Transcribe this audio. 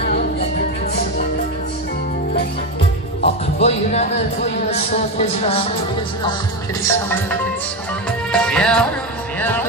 Oq bo'ylani suv tezroq oqib ketsin. Yarim.